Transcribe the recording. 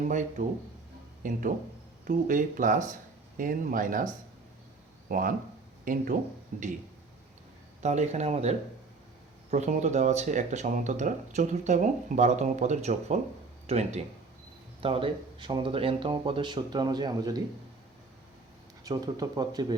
By two into two a plus n minus one into d। তাহলে এখানে আমাদের প্রথমত দেওয়া আছে একটা সমান্তর ধারা, চতুর্থ এবং 12তম পদের যোগফল 20। তাহলে সমান্তর এনতম পদের সূত্র অনুযায়ী আমরা যদি চতুর্থ পদটি বের